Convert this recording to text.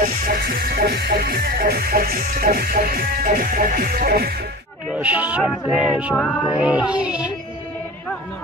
Cross, cross, cross.